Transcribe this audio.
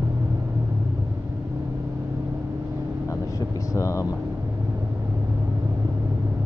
And there should be some.